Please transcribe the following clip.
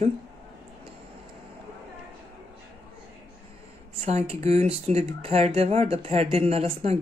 Sanki göğün üstünde bir perde var da perdenin arasından.